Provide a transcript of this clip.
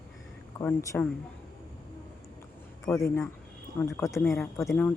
కొంచెం పుదీనా, కొంచెం కొత్తిమీర, పుదీనా.